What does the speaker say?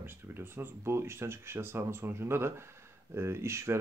Biliyorsunuz. Bu işten çıkış yasağının sonucunda da işveren